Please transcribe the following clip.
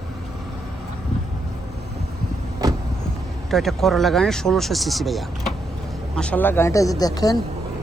Toyota করোলা গাড়ি, 1600 CC ভাইয়া। মাশাআল্লাহ, গাড়িটা এই যে দেখেন।